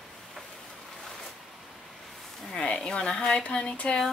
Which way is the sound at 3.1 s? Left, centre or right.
Left.